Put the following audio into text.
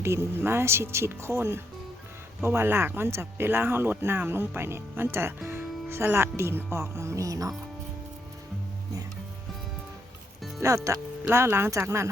ดินมาชิดๆโคน เพราะว่ารากมันจะเวลาเรารดน้ำลงไปเนี่ย มันจะ สละดินออกหม้องนี้เนาะ เนี่ย แล้วหลังจากนั้น